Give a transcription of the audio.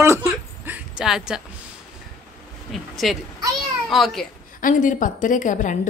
ചാച്ച. ശരി, ഓക്കെ. അങ്ങനെ ഒരു 10:30 ആയപ്പോൾ രണ്ട്.